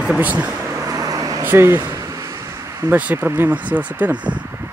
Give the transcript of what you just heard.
Как обычно. Еще и небольшие проблемы с велосипедом.